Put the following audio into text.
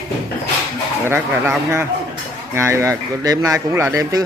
Rất là đông ha. Ngày đêm nay cũng là đêm thứ.